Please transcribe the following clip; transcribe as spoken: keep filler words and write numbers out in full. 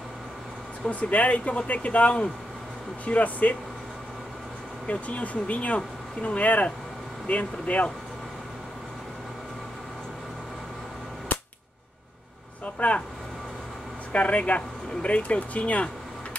Desconsidere aí que eu vou ter que dar um, um tiro a seco, porque eu tinha um chumbinho que não era dentro dela. Só pra descarregar. Lembrei que eu tinha.